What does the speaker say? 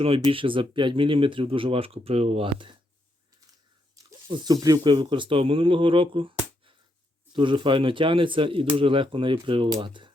Більше за 5 мм дуже важко прививати. Ось цю плівку я використовував минулого року. Дуже файно тягнеться і дуже легко нею прививати.